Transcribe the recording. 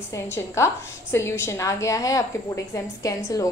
Tension का solution आ गया है, आपके board exams cancel हो।